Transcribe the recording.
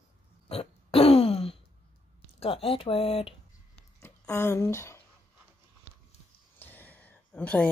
Got Edward, and I'm playing.